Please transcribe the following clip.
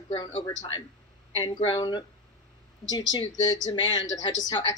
Grown over time and grown due to the demand of how